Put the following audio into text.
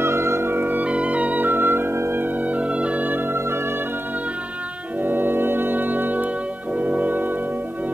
(no speech)